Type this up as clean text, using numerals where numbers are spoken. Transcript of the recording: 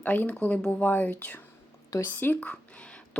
А інколи бувають то сік, то